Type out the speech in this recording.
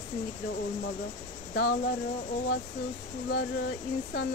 Kesinlikle olmalı. Dağları, ovası, suları, insanı.